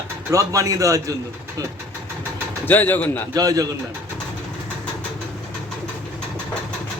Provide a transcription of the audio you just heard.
রথ বানিয়ে দেওয়ার জন্য। জয় জগন্নাথ। জয় জগন্নাথ।